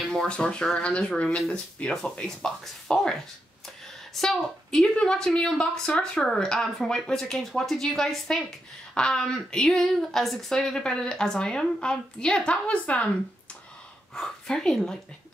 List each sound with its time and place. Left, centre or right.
0.1 s speech: centre
14.1 s speech: centre